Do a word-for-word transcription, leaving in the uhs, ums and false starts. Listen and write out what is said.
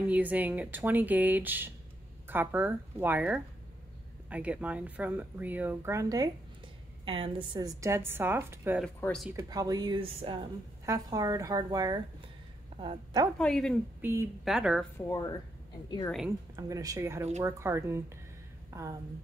I'm using twenty gauge copper wire. I get mine from Rio Grande, and this is dead soft, but of course you could probably use um, half hard, hard wire. Uh, that would probably even be better for an earring. I'm gonna show you how to work harden um,